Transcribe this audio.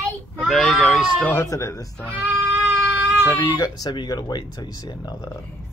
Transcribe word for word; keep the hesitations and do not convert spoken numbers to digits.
Oh, there you go. He started it this time. Sebi, you got Sebi, you got to wait until you see another.